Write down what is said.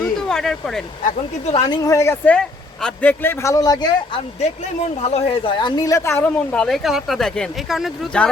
দ্রুত অর্ডার করেন। এখন কিন্তু রানিং হয়ে গেছে, আর দেখলেই ভালো লাগে, আর দেখলেই মন ভালো হয়ে যায়, আর নিলে তো আরো মন ভালো। এই কালারটা দেখেন, এই কারণে দ্রুত।